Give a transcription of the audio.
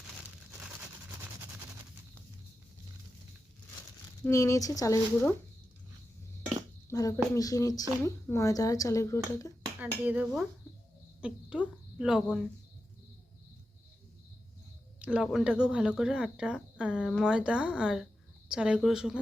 নিয়ে নিয়েছি চালের গুঁড়ো, ভালো করে মিশিয়ে নিচ্ছি আমি ময়দা আর চালের গুঁড়োটাকে। আর দিয়ে দেবো একটু লবণ। লবণটাকেও ভালো করে আটা, ময়দা আর চালের গুঁড়োর সঙ্গে।